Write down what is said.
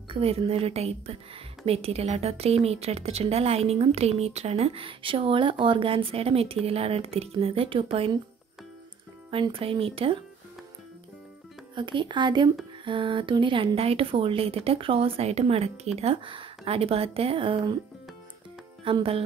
വരുന്നൊരു type material കേട്ടോ. 3 metre എടുത്തിട്ടുണ്ട്. ലൈനിങ്ങും 3 മീറ്ററാണ്. ഷോള് ഓർഗാൻസയുടെ മെറ്റീരിയലാണ് എടുത്തിരിക്കുന്നത്, 2.15 മീറ്റർ. ഓക്കെ, ആദ്യം തുണി രണ്ടായിട്ട് ഫോൾഡ് ചെയ്തിട്ട് ക്രോസ് ആയിട്ട് മടക്കിയിടുക. അടിഭാഗത്തെ അമ്പർല.